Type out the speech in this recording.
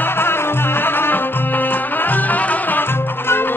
(no speech)